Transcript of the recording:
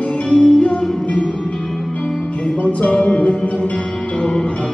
一年，期望再會面，舊朋。